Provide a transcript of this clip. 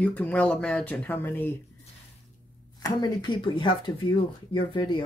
You can well imagine how many people you have to view your video.